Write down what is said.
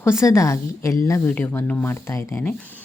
ಹೊಸದಾಗಿ ಎಲ್ಲ ವಿಡಿಯೋವನ್ನು ಮಾಡ್ತಾ ಇದ್ದೇನೆ.